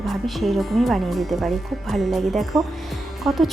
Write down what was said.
ভাবি সেই রকমই বানিয়ে দিতে পারি, খুব ভালো লাগে। দেখো কত।